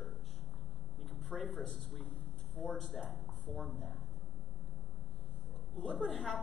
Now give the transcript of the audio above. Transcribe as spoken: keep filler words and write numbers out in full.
You can pray for us as we forge that and form that. Look what happened.